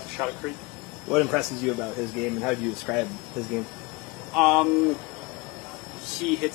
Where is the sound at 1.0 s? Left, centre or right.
Centre.